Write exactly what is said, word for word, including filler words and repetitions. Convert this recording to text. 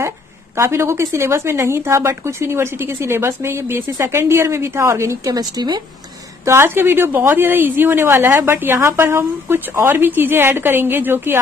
काफी लोगों के सिलेबस में नहीं था, बट कुछ यूनिवर्सिटी के सिलेबस में ये BSc second year में भी था ऑर्गेनिक केमिस्ट्री में। तो आज का वीडियो बहुत ही ज्यादा इजी होने वाला है, बट यहाँ पर हम कुछ और भी चीजें ऐड करेंगे जो कि।